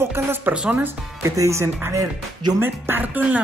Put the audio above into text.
Pocas las personas que te dicen, a ver, yo me parto en la